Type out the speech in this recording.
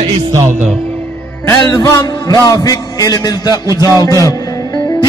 İz saldı. Əlvan Rafiq elimizdə ucaldı.